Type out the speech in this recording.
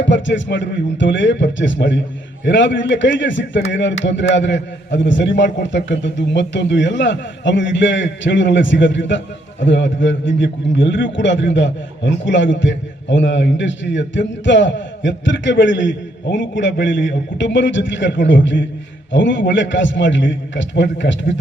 Purchase ಮಾಡಿದ್ರು ಇಂಥವಲೇ purchase ಮಾಡಿ. ಏನಾದರೂ ಇಲ್ಲೇ ಕೈಗೆ ಸಿಗ್ತಾನೆ, ಏನಾದ್ರು ತೊಂದರೆ ಆದರೆ ಅದನ್ನು ಸರಿ ಮಾಡಿಕೊಡ್ತಕ್ಕಂಥದ್ದು ಮತ್ತೊಂದು ಎಲ್ಲ ಅವನು ಇಲ್ಲೇ ಚೇಳೂರಲ್ಲೇ ಸಿಗೋದ್ರಿಂದ ಅದು ನಿಮ್ಗೆಲ್ಲರಿಗೂ ಕೂಡ ಅದರಿಂದ ಅನುಕೂಲ ಆಗುತ್ತೆ. ಅವನ ಇಂಡಸ್ಟ್ರಿ ಅತ್ಯಂತ ಎತ್ತರಕ್ಕೆ ಬೆಳೀಲಿ, ಅವನು ಕೂಡ ಬೆಳೀಲಿ, ಅವ್ರ ಕುಟುಂಬನೂ ಜೊತೆಲಿ ಕರ್ಕೊಂಡು ಹೋಗಲಿ, ಅವನು ಒಳ್ಳೆ ಕಾಸು ಮಾಡಲಿ, ಕಷ್ಟಪಟ್ಟು ಕಷ್ಟ ಬಿದ್ದು.